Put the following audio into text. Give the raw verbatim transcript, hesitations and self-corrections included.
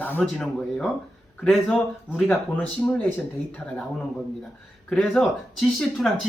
나눠지는 거예요. 그래서 우리가 보는 시뮬레이션 데이터가 나오는 겁니다. 그래서 지씨투랑.